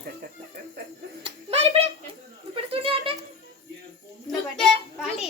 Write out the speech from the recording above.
பாரு, இப்படி இப்படி துணி ஆட்டு. பாட்டி.